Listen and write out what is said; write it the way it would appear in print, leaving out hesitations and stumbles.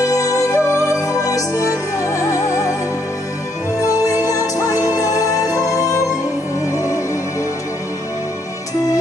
Your voice again, knowing that I never would.